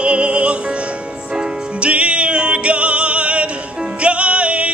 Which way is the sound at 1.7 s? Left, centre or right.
Right.